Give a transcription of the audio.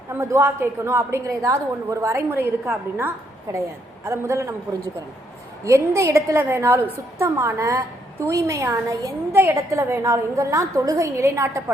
நம்ம துவா கேட்கணும் அப்படிங்கிற ஏதாவது ஒரு வரைமுறை இருக்கா அப்படின்னா கிடையாது. அதை முதல்ல நம்ம புரிஞ்சுக்கிறோம். எந்த இடத்துல வேணாலும் சுத்தமான தூய்மையான எந்த இடத்துல வேணாலும் எங்கெல்லாம் தொழுகை நிலைநாட்டப்பட.